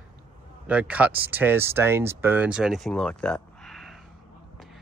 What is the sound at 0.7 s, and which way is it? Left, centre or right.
Speech, centre.